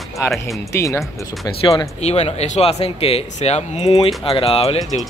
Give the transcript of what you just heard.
Argentina de suspensiones. Y bueno, eso hace que sea muy agradable de utilizar.